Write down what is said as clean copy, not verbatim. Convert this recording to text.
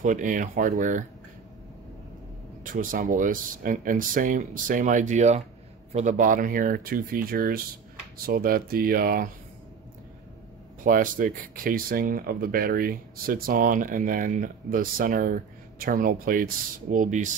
Put in hardware to assemble this. And same idea for the bottom here, two features so that the plastic casing of the battery sits on, and then the center terminal plates will be